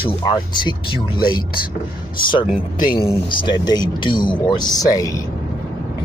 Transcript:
To articulate certain things that they do or say.